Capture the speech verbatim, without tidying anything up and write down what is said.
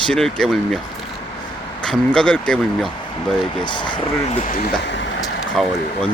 신을 깨물며 감각을 깨물며 너에게 살을 느낀다. 가을 원.